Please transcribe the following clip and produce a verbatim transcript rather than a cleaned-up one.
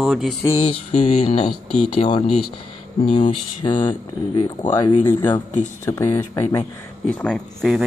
This is really nice detail on this new shirt. I really love this superhero Spider-Man. This is my favorite.